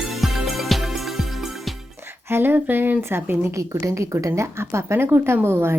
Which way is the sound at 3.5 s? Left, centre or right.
Right.